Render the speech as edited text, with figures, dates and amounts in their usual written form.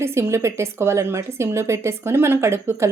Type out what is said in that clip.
సిమ్లో పెట్టేసుకోవాలన్నమాట. సిమ్లో పెట్టేసుకొని మనం.